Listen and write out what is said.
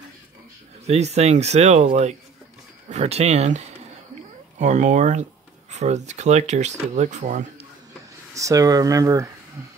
These things sell like for 10 or more for the collectors that look for them. So I remember.